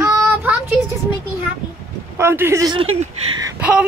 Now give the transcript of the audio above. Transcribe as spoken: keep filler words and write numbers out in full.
Oh, palm trees just make me happy. Palm trees just make palm.